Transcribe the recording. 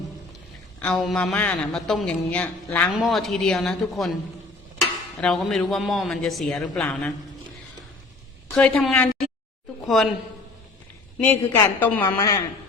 เอามาม่าน่ะ มาต้มอย่างเงี้ย ล้างหม้อทีเดียวนะทุกคน เราก็ไม่รู้ว่าหม้อมันจะเสียหรือเปล่านะ เคยทำงานที่ทุกคน นี่คือการต้มมาม่า